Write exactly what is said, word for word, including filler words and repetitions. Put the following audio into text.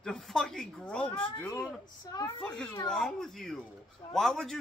They're fucking gross, dude. Sorry. What the fuck is wrong with you? Sorry. Why would you?